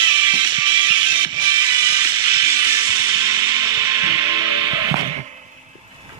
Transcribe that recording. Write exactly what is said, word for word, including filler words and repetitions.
(no speech)